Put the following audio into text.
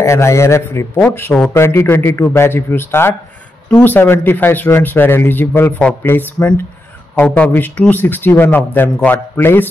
NIRF report. So 2022 batch, if you start, 275 students were eligible for placement, out of which 261 of them got placed.